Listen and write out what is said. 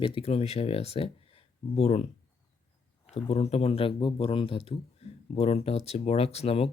ব্যতিক্রম হিসাবে আছে বোরন। তো বোরনটা মনে রাখবো, বোরন ধাতু। বোরনটা হচ্ছে বোরাক্স নামক